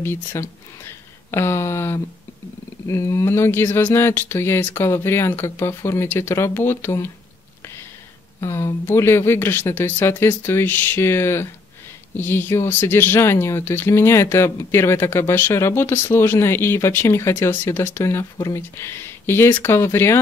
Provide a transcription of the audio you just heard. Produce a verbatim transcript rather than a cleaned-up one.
Добиться. Многие из вас знают, что я искала вариант, как бы оформить эту работу более выигрышно, то есть соответствующий ее содержанию. То есть для меня это первая такая большая работа сложная, и вообще мне хотелось ее достойно оформить. И я искала вариант.